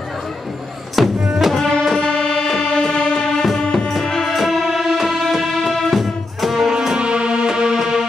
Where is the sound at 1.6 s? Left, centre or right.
Centre.